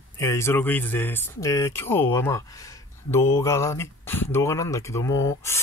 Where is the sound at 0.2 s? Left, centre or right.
Centre.